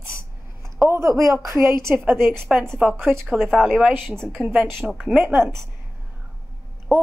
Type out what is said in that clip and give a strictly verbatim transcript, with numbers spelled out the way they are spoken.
Or that we are creative at the expense of our critical evaluations and conventional commitments. Or